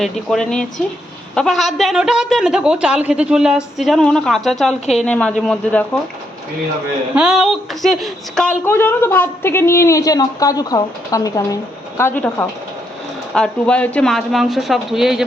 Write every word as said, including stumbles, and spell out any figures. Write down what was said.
Ready করে নিয়েছি। বাবা হাত দেন, ওটা হাত দেন না। দেখো ও চাল খেতে চলে আসছে, জানো ও না কাঁচা চাল খেয়ে নেয় মাঝে মধ্যে, দেখো। হ্যাঁ ও সে কালকেও জানো তো ভাত থেকে নিয়ে নিয়েছে। না কাজু খাও, কামি কামি কাজুটা খাও। আর টুবাই হচ্ছে মাছ মাংস সব ধুয়ে এই যে।